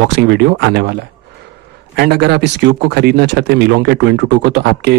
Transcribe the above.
Unboxing video आने वाला है। एंड अगर आप इस क्यूब को खरीदना चाहते हैं मिलोंग के 2x2 को, तो आपके